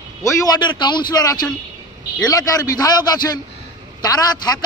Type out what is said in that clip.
ওই ওয়ার্ডের কাউন্সিলর আছেন, এলাকার বিধায়ক আছেন, তারা থাকা।